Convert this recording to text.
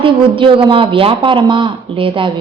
అది ఉద్యోగమా, వ్యాపారమా లేదా?